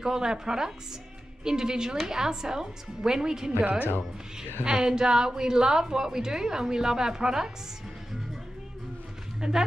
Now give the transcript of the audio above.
All our products individually ourselves when we can go. I can tell. And we love what we do and we love our products. And